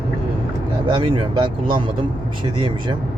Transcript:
Yani ben bilmiyorum. Ben kullanmadım. Bir şey diyemeyeceğim.